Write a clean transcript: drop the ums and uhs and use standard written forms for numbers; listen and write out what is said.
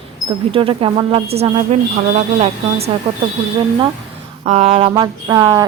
তো ভিডিওটা কেমন লাগছে জানাবেন, ভালো লাগলে like comment share করতে ভুলবেন না। আর আমার।